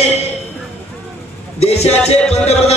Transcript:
देशाचे पंतप्रधान.